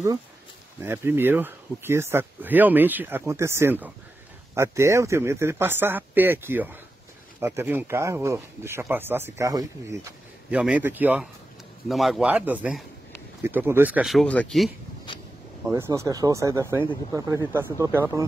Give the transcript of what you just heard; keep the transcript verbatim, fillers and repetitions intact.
Né, primeiro, o que está realmente acontecendo. Até eu tenho medo dele passar a pé aqui, ó. Até vem um carro, vou deixar passar esse carro aí, porque realmente aqui, ó, não há guardas, né? E tô com dois cachorros aqui. Vamos ver se meus cachorros saem da frente aqui para evitar se atropelar, para não